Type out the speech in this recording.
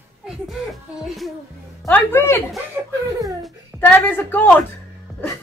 I win! There is a God!